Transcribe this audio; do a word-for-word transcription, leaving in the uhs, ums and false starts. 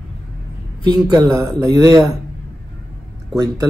Finca la, la idea, cuenta.